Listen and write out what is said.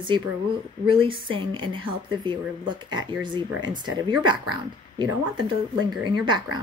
Zebra will really sing and help the viewer look at your zebra instead of your background. You don't want them to linger in your background.